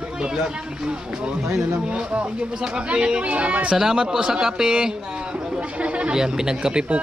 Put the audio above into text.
Vlog. Tayo na lang. Thank you po sa kape. Salamat po sa kape. Ayan, pinagkape po.